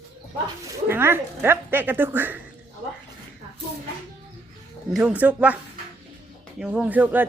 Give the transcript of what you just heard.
ยังมาเอ๊บเตะกระตุก ทุ่งซุกบ่ อยู่ทุ่งซุกเลย